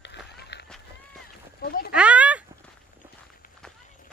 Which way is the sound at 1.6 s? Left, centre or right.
Left.